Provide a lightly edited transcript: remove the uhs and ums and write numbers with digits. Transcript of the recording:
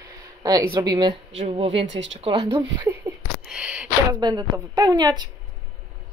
I zrobimy, żeby było więcej z czekoladą. Teraz będę to wypełniać.